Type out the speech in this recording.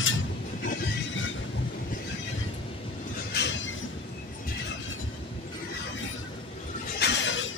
(no speech)